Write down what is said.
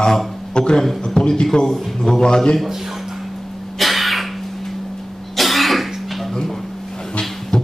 A okrem politikov vo vláde... Pardon.